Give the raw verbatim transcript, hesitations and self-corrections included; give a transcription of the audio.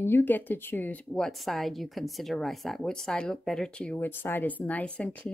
You get to choose what side you consider right side, which side look better to you, which side is nice and clean.